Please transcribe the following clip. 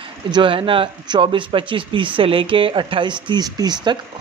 जो है ना 24-25 पीस से लेके 28-30 पीस तक।